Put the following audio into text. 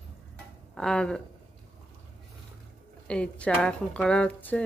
আর এই চা এখন করা হচ্ছে।